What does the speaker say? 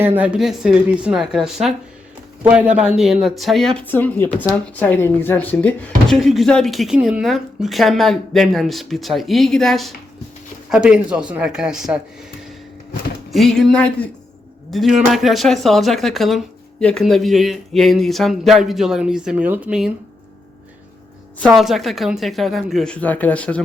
Bile sevebilsin arkadaşlar. Bu arada ben de yanına çay yaptım. Yapacağım. Çay demleyeceğim şimdi. Çünkü güzel bir kekin yanına mükemmel demlenmiş bir çay iyi gider. Haberiniz olsun arkadaşlar. İyi günler diliyorum arkadaşlar. Sağlıcakla kalın. Yakında videoyu yayınlayacağım. Diğer videolarımı izlemeyi unutmayın. Sağlıcakla kalın. Tekrardan görüşürüz arkadaşlarım.